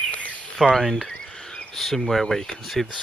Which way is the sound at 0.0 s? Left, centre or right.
Left.